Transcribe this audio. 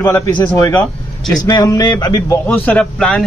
वाला पीसेस होएगा। इसमें हमने अभी बहुत सारा प्लान।